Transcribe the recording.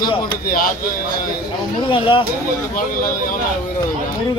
நம்ம முருகன்ல. முருகன்.